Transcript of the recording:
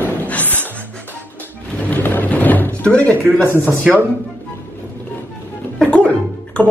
Si tuviera que describir la sensación, es cool. Es como